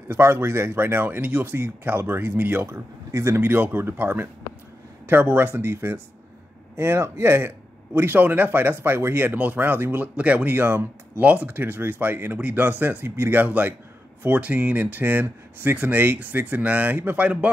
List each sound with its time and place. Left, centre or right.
0.1 s speech: right
2.6 s speech: right
10.1 s speech: right